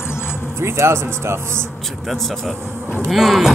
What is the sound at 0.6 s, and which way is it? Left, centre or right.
Speech, right.